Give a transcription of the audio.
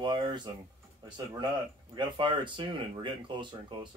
Wires, and like I said, we got to fire it soon, and we're getting closer and closer.